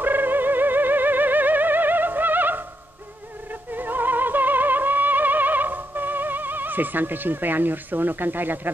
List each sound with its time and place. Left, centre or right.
0.0 s music: right
3.7 s music: right